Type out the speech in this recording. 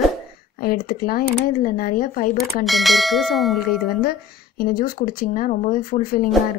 எடுத்துக்கலாம். ஏன்னா இதில் நிறைய ஃபைபர் கண்டென்ட் இருக்குது. ஸோ உங்களுக்கு இது வந்து இந்த ஜூஸ் குடிச்சிங்கன்னா ரொம்பவே ஃபுல்ஃபில்லிங்காக இருக்கும்.